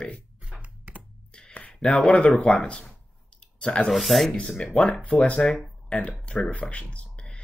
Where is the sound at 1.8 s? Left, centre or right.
Left.